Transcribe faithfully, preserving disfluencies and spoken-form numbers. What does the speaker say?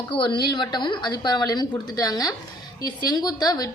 நமக்கு ஒரு நீள்வட்டமும் அதிபரவளையமும் கொடுத்துட்டாங்க. இது செங்குத்தாக.